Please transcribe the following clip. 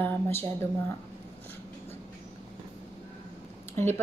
Masyado hindi pa.